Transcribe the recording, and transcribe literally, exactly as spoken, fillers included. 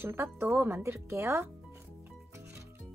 김밥도 만들게요.